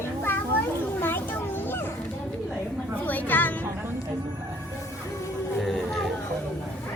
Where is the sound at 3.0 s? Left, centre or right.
Left.